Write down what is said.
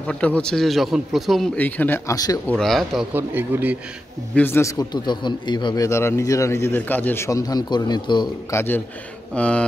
ব্যাপারটা হচ্ছে যে যখন প্রথম এইখানে আসে ওরা, তখন এগুলি বিজনেস করতো, তখন এইভাবে তারা নিজেরা নিজেদের কাজের সন্ধান করে নিত, কাজের।